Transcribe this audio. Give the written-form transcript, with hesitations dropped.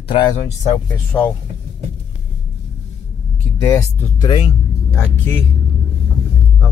Trás onde sai o pessoal que desce do trem. Aqui.